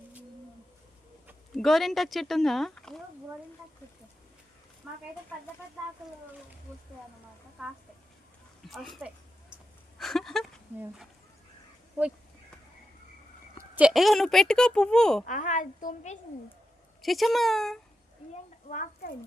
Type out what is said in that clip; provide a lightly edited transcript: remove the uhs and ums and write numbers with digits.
గోరింటాకు చెట్టు ఉందా? ఇదిగో గోరింటాకు చెట్టు. మాకైతే పెద్ద పెద్ద ఆకులు పూస్తాయి అన్నమాట, కాస్తాయి, వస్తాయి. ఓయ్. ఇగో నువ్వు పెట్టుకో పువ్వు. ఆహా, అది తుంపేసింది. చిచ్చమ్మా. ఇదేంటి? వాక్కాయలు.